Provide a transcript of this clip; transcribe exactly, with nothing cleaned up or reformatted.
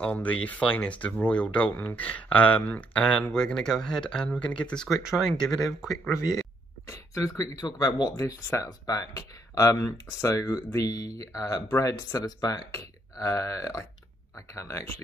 On the finest of Royal Doulton, um, and we're gonna go ahead and we're gonna give this a quick try and give it a quick review. So let's quickly talk about what this set us back. Um, so the uh, bread set us back, uh, I, I can't actually